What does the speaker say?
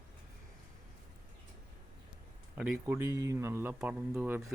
அப்படியே கொடி நல்லா படர்ந்து வருது.